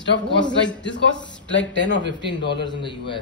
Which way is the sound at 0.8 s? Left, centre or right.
Left.